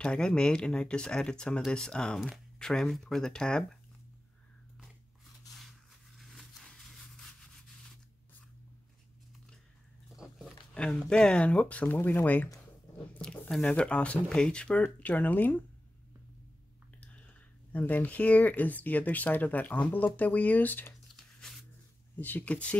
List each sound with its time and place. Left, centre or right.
0.0 s speech: centre
6.1 s a sound: centre
6.6 s rub: centre
10.1 s biting: centre
10.7 s speech: centre
11.9 s speech: left
13.5 s speech: centre
17.0 s speech: left
22.1 s speech: left